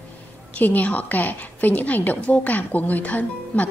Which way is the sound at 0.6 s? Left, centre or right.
Left.